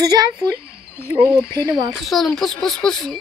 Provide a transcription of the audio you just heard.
Can full. Oo, Penny var. Pus oğlum, pus pus pus.